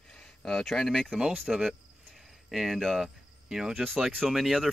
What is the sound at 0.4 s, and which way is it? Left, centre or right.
Speech, centre.